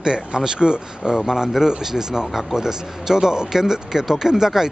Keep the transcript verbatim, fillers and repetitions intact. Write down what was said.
て楽しく学んでる私立の学校です。ちょうど県都県境。